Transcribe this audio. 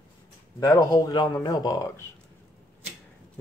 That'll hold it on the mailbox.